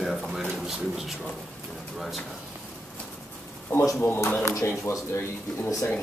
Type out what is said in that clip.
Half, I mean, it was a struggle. Yeah, right, Scott. How much of a momentum change was it there? In the second